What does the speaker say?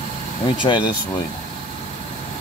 Let me try this way.